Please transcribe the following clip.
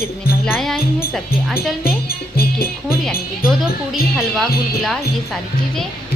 जितनी महिलाएं आई हैं सबके आंचल में एक एक खूंट यानी कि दो दो पूड़ी, हलवा, गुलगुला, ये सारी चीज़ें।